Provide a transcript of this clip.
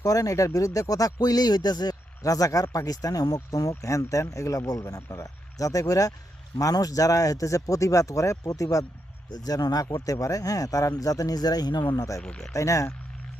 করেন, এটার বিরুদ্ধে কথা কইলেই হইতেছে রাজাকার, পাকিস্তানি, অমুক তমুক হ্যান ত্যান এগুলা বলবেন আপনারা, যাতে করে মানুষ যারা হইতেছে প্রতিবাদ করে, প্রতিবাদ যেন না করতে পারে, হ্যাঁ, তারা যাতে নিজেরাই হীনমন্যতায় ভোগে, তাই না?